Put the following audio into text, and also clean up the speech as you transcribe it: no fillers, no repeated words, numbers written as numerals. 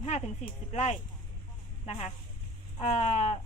35-40 ไร่ นะคะ